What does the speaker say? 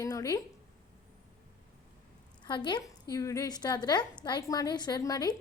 ನೋಡಿ. ಹಾಗೆ ಈ ವಿಡಿಯೋ ಇಷ್ಟ ಆದರೆ ಲೈಕ್ ಮಾಡಿ, ಶೇರ್ ಮಾಡಿ.